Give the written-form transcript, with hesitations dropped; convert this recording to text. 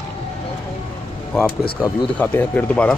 और आपको इसका व्यू दिखाते हैं फिर दोबारा।